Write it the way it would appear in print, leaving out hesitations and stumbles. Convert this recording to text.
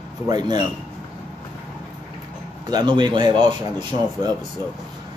For right now. Because I know we ain't gonna have Alshon and Sean forever, so.